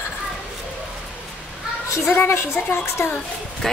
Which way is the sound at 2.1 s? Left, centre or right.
Left.